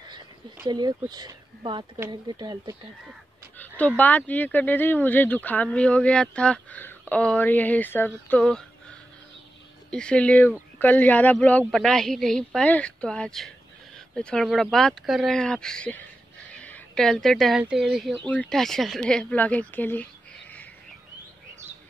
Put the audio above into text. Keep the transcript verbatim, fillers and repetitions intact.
चलिए कुछ बात करेंगे टहलते टहलते। तो बात ये करनी थी, मुझे जुकाम भी हो गया था और यही सब, तो इसीलिए कल ज़्यादा ब्लॉग बना ही नहीं पाए। तो आज थोड़ा बड़ा बात कर रहे हैं आपसे टहलते टहलते। ये देखिए उल्टा चल रहे हैं ब्लॉगिंग के लिए।